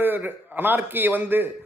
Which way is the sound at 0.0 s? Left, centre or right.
Right.